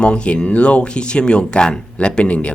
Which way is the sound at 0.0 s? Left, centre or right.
Left.